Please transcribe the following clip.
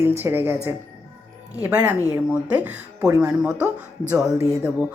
ছেড়ে গেছে। এবার আমি এর মধ্যে পরিমাণ মতো জল দিয়ে দেবো।